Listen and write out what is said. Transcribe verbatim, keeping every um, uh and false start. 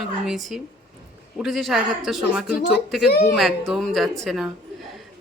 ঘুমিয়েছি, উঠেছি সাড়ে সাতটার সময়, কিন্তু চোখ থেকে ঘুম একদম যাচ্ছে না।